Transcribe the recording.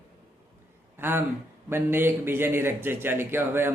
આમ બંને એકબીજાની રકઝક ચાલી કે હવે.